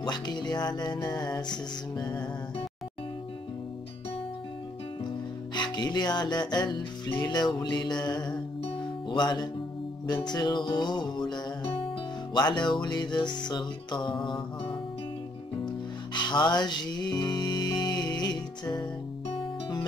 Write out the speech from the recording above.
واحكي لي على ناس زمان، احكي لي على ألف ليلة وليلة، وعلى بنت الغولة، وعلى وليد السلطان. حاجيتك.